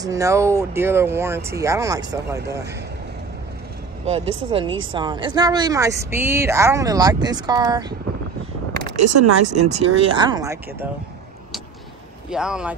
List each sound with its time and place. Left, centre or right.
0.0 s speech: centre
4.0 s speech: right
9.0 s speech: right
9.7 s speech: right
12.3 s speech: centre